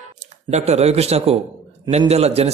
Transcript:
Doctor రవికృష్ణకు Nandyal Jan.